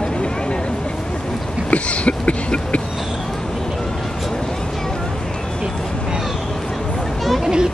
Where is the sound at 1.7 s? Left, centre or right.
Left.